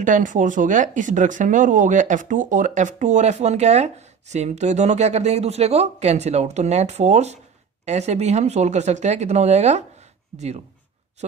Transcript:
Resultant force हो गया इस डायरेक्शन में और वो हो गया F2, और F2 और F1 क्या है, सेम, तो ये दोनों क्या कर देंगे एक दूसरे को कैंसिल आउट। तो नेट फोर्स ऐसे भी हम सोल्व कर सकते हैं, कितना हो जाएगा, 0। सो।